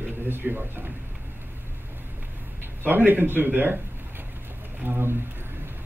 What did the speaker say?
The history of our town. So I'm going to conclude there.